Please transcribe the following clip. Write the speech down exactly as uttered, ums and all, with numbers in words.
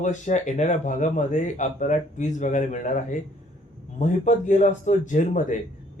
ऑगस्टच्या येणाऱ्या भागामध्ये आपल्याला ट्विस्ट बघायला मिळणार आहे. महिपत गेला असतो जेलमध्ये.